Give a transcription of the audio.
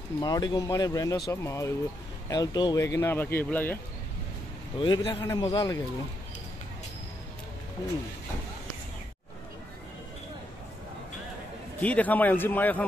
মাৰুতি কোম্পানীৰ ব্ৰেণ্ডৰ চব, এল্ট', ৱেগনাৰ, বাকী এইবিলাকে। তো এইবিলাক কাৰণে মজা লাগে আৰু। কি দেখাম আৰু MG মাৰ এখন।